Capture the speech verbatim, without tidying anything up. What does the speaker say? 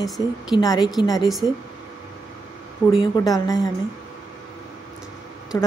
ऐसे किनारे किनारे से पूड़ियों को डालना है हमें। थोड़ा।